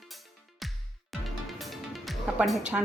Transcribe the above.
आपण हे छान.